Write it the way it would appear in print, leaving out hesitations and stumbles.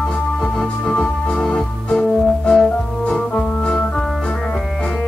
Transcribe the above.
(no speech)